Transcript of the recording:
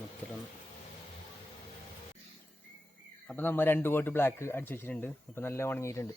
അപ്പോൾ നമ്മൾ 2 coat black അടിച്ച് വെച്ചിട്ടുണ്ട്. ഇപ്പോൾ നല്ല ഉണങ്ങിയിട്ടുണ്ട്.